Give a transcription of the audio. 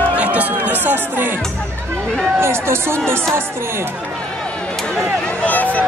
Esto es un desastre. Esto es un desastre.